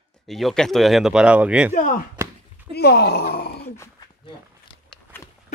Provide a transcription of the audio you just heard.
¿Y yo qué estoy haciendo parado aquí? Ya. No.